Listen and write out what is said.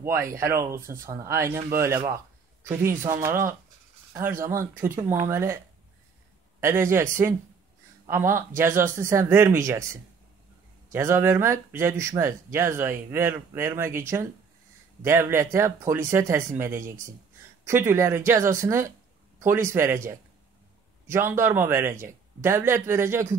Vay helal olsun sana. Aynen böyle bak. Kötü insanlara her zaman kötü muamele edeceksin. Ama cezasını sen vermeyeceksin. Ceza vermek bize düşmez. Cezayı vermek için devlete, polise teslim edeceksin. Kötülerin cezasını polis verecek. Jandarma verecek. Devlet verecek.